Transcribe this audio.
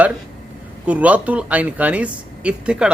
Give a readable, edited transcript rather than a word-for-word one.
কুররাতুল আইন কানিজ, ইফতেখার।